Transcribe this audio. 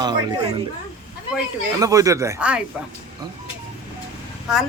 വിളിക്കുന്നുണ്ട്. എന്നാ പോയിട്ട് വരട്ടെ. ആയിപ്പാ.